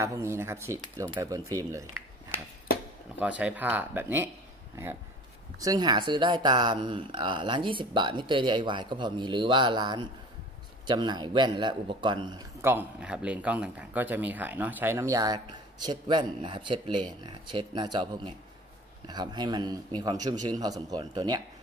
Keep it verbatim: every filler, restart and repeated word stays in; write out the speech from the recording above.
พวกนี้นะครับฉีดลงไปบนฟิล์มเลยนะครับ แล้วก็ใช้ผ้าแบบนี้นะครับ ซึ่งหาซื้อได้ตามร้าน ยี่สิบ บาทมิสเตอร์ ดี ไอ วาย ก็พอมีหรือว่าร้าน จำหน่ายแว่นและอุปกรณ์กล้องนะครับเลนส์กล้องต่างๆ ก็จะมีขายเนาะใช้น้ำยาเช็ดแว่นนะครับ เช็ดเลนส์นะเช็ดหน้าจอพวกนี้ นะครับ ให้มันมีความชุ่มชื้นพอสมควรตัวเนี้ย